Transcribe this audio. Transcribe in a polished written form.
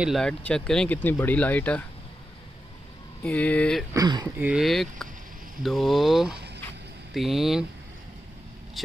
Light check करें कितनी बड़ी लाइट है। ये 1 2 3।